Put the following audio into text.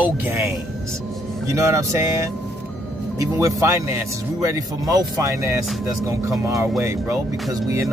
Gains. You know what I'm saying? Even with finances, we ready for more finances that's gonna come our way, bro, because we in